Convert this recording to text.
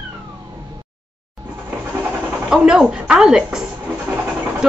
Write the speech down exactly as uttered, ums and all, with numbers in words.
Oh no, Alex!